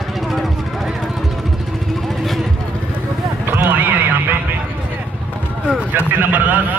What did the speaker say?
Throw आई है यहाँ पे, जर्सी नंबर 10।